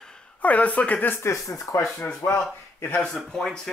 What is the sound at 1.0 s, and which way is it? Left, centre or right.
Speech, left.